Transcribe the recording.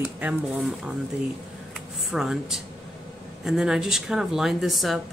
The emblem on the front. And then I just kind of lined this up.